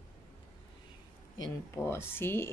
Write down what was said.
Yan po, si